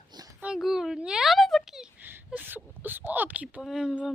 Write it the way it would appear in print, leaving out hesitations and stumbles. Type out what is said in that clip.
Ogólnie, ale taki słodki, powiem wam.